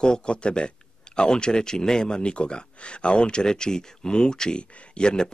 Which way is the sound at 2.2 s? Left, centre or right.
Left.